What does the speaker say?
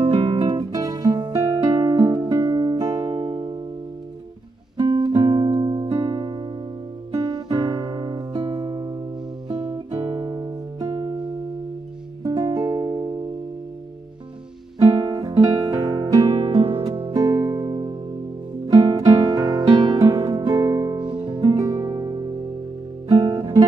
(no speech)